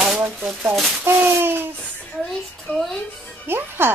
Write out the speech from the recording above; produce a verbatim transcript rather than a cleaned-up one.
Look at that face. Are these toys? Yeah.